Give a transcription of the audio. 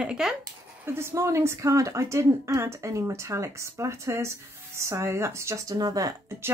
Again, for this morning's card, I didn't add any metallic splatters, so that's just another